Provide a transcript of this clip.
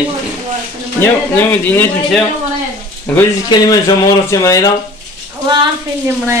اليوم دينا تمشيو. قولي شي كلمة للجمهور وانت مريضه. وعارفين اني مريضه.